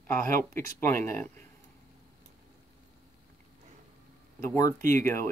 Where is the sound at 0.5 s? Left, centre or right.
Centre.